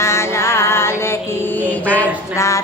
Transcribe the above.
લાલ કી જય.